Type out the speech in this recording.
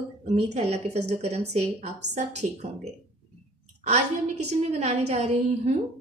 उम्मीद है अल्लाह के फज़ल करम से आप सब ठीक होंगे। आज मैं अपने किचन में बनाने जा रही हूँ।